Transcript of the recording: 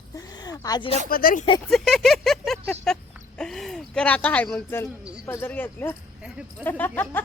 आजीला पदर घ्यायचे कर आता. हाय मग चल, पदर घेतलं.